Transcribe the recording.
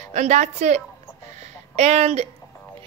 And that's it. And.